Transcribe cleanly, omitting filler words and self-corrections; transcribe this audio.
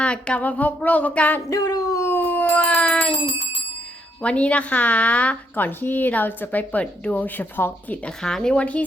กลับมาพบโลกของการดูดวง วันนี้นะคะ ก่อนที่เราจะไปเปิดดวงเฉพาะกิจนะคะ ในวันที่